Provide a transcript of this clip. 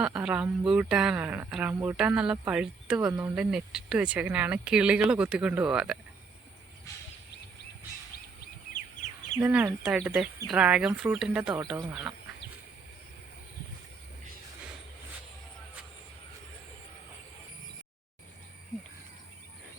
റംബൂട്ടാനാണ്. Rambutan നല്ല പഴുത്ത് വന്നുകൊണ്ട് നെറ്റിട്ട് വെച്ചേക്കണെയാണ് കിളികൾ കൊത്തിക്കൊണ്ട് പോവാതെ. ഇതിനടുത്തായിട്ട് ഡ്രാഗൺ ഫ്രൂട്ടിന്റെ തോട്ടവും കാണാം.